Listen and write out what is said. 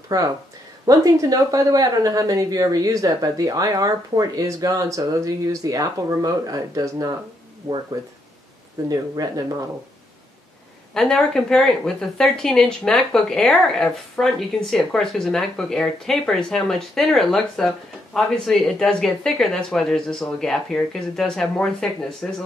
Pro. One thing to note, by the way, I don't know how many of you ever used that, but the IR port is gone, so those of you who use the Apple remote, it does not work with the new Retina model. And now we're comparing it with the 13-inch MacBook Air. Up front, you can see, of course, because the MacBook Air tapers, how much thinner it looks. So obviously it does get thicker. That's why there's this little gap here, because it does have more thickness. This